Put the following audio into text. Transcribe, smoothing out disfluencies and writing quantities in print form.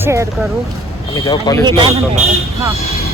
Share करू. आम्ही जेव्हा कॉलेजला आणि हे काय होतो ना. म्हणतात? हां.